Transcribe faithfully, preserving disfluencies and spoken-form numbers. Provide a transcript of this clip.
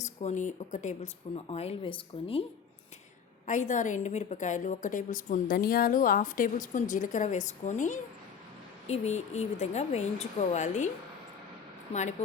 వేసుకొని ఒక table spoon oil వేసుకొని ఐదారు ఎండుమిరపకాయలు, ఒక టేబుల్ స్పూన్ ధనియాలు, half table spoon జీలకర్ర వేసుకొని ఇవి ఈ విధంగా వేయించుకోవాలి. మాడిపో.